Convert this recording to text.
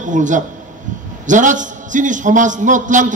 Kubuljak. Jara chini somaj no tlang.